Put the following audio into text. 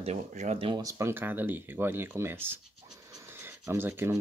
Já deu umas pancadas ali, agora começa. Vamos aqui no